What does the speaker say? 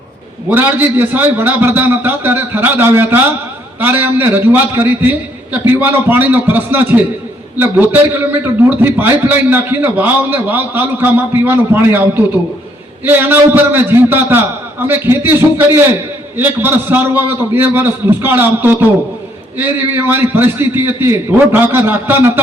મોરારજી દેસાઈ વડાપ્રધાન હતા ત્યારે થરાદ આવ્યા હતા, ત્યારે એમને રજૂઆત કરી હતી કે પીવાનો પાણીનો પ્રશ્ન છે. એટલે 72 કિલોમીટર દૂરથી પાઇપલાઇન નાખીને વાવ ને વાવ તાલુકામાં પીવાનું પાણી આવતું હતું. એના ઉપર અમે જીવતા હતા. અમે ખેતી શું કરીએ? એક વર્ષ સારું આવે તો 2 વર્ષ દુષ્કાળ આવતો હતો. એ રીતે અમારી પરિસ્થિતિ હતી. ઢોર ઢાંખર રાખતા નતા.